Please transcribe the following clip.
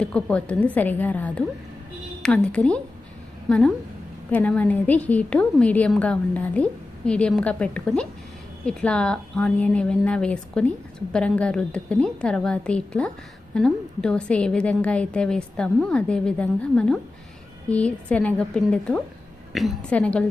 అతుక్కుపోతుంది, సరిగా రాదు. అందుకని మనం పెనం అనేది హీటు మీడియంగా ఉండాలి. మీడియంగా పెట్టుకుని ఇట్లా ఆనియన్ ఏమైనా వేసుకుని శుభ్రంగా రుద్దుకుని తర్వాత ఇట్లా మనం దోశ ఏ విధంగా అయితే వేస్తామో అదే విధంగా మనం ఈ శనగపిండితో శనగలు.